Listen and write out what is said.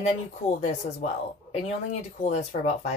And then you cool this as well. And you only need to cool this for about 5